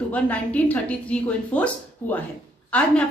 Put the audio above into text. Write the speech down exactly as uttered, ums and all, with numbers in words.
अक्टूबर nineteen thirty three को enforce हुआ है। आज मैं।